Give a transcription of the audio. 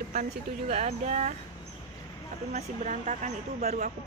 Depan situ juga ada, tapi masih berantakan. Itu baru aku